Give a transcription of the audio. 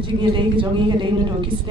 Jingïadei ka jong ngi ka dei naduh ki snem.